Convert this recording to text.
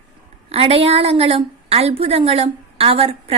അടയാളങ്ങളും അത്ഭുതങ്ങളും അവർ